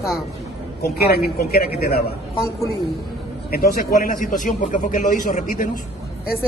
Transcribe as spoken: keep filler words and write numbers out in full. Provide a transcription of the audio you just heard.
¿Con qué era que, con qué era que te daba? Con culín. Entonces, ¿cuál es la situación? ¿Por qué fue que lo hizo? Repítenos. Ese.